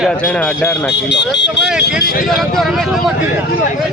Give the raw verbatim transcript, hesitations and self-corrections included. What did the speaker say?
ચણા અઢાર ના કિલો.